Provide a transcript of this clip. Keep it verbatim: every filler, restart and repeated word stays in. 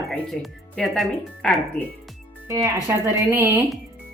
टाकायचे. ते आता मी काढते. हे अशा तऱ्हेने.